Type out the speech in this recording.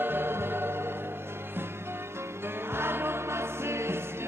I know my sister.